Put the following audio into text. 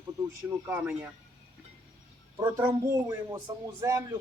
По товщину каменя. Протрамбовуємо саму землю.